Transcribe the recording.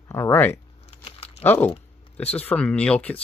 All right. Oh, this is from Meelkit